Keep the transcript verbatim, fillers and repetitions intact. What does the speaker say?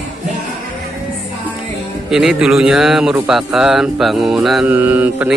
Ini dulunya merupakan bangunan peninggalan.